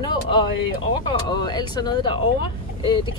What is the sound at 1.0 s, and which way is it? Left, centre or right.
Speech, centre.